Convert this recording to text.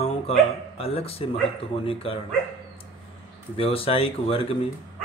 का अलग से महत्व होने के कारण व्यावसायिक वर्ग में।